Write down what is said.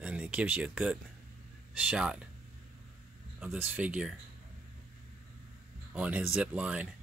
And it gives you a good shot of this figure on his zip line.